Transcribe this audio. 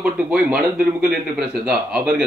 போய் மனம் திரும்புங்கள் என்று பிரசந்தா. அவர்கள்.